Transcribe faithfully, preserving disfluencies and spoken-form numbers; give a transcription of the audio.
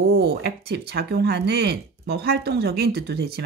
Active 작용하는, 뭐 활동적인 뜻도 되지만.